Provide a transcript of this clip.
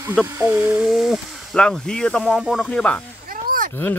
ដឹបអូឡើងហៀតហ្មងបងប្អូនគ្នាបាទ។